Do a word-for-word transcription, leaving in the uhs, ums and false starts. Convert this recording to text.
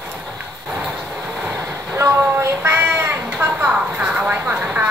โรยแป้งทอดกรอบค่ะเอาไว้ก่อนนะคะ